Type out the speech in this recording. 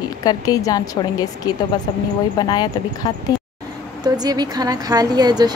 करके ही जान छोड़ेंगे इसकी। तो बस अपनी वही बनाया तो अभी खाते हैं। तो जी अभी खाना खा लिया है जो।